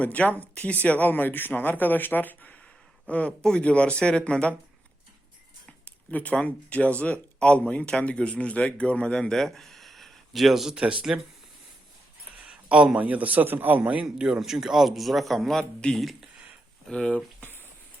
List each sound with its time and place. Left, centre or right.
0.0 s speech: left
3.1 s speech: left
5.8 s a sound: left
6.3 s speech: left
9.3 s a sound: centre
10.8 s speech: centre
12.5 s a sound: right
13.0 s a man's voice: right
13.8 s speech: right
14.3 s a man's voice: centre